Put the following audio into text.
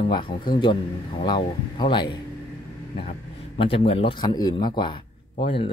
งหวะของเครื่องยนต์ของเราเท่าไหร่ นะครับ มันจะเหมือนรถคันอื่นมากกว่า เพราะว่า